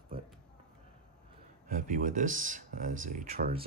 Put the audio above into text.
But happy with this as a Charizard.